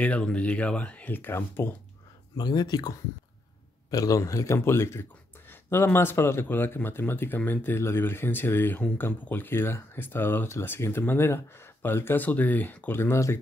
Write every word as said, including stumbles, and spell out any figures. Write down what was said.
Era donde llegaba el campo magnético, perdón, el campo eléctrico. Nada más para recordar que matemáticamente la divergencia de un campo cualquiera está dada de la siguiente manera. Para el caso de coordenadas.